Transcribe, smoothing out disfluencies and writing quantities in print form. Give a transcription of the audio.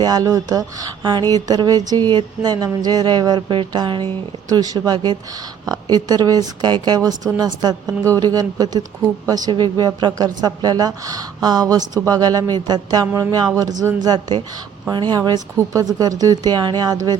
आलं होतं. आणि इतर वेळेस जे येत नाही ना, म्हणजे रविवार पेठ आणि तुळशीबागेत इतर वेळेस काही काही वस्तू नसतात, पण गौरी गणपतीत खूप असे वेगवेगळ्या प्रकारचं आपल्याला वस्तू बघायला मिळतात. त्यामुळे मी आवर्जून जाते. पण ह्यावेळेस खूपच गर्दी होती आणि अद्वैत.